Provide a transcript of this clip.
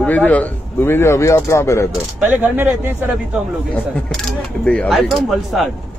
दुबे जी, अभी आप कहाँ पे रहते हो? पहले घर में रहते हैं सर, अभी तो हम लोग हैं सर। नहीं, अभी फ्रॉम वलसाड।